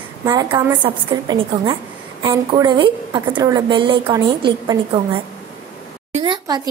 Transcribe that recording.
மறக்காமல் சப்ஸ்கிரைப் பண்ணிக்கோங்க. அண்ட் கூடவே பக்கத்தில் உள்ள பெல் ஐக்கானையும் கிளிக் பண்ணிக்கோங்க. இதுதான்.